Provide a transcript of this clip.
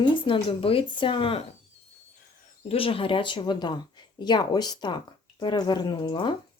Мені знадобиться дуже гаряча вода. Я ось так перевернула.